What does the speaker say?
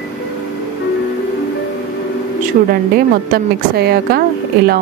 చూడండి, మొత్తం మిక్స్ అయ్యాక ఇలా.